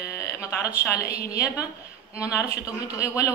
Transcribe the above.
ما تعرضش على اي نيابة، وما نعرفش تهمته إيه ولا.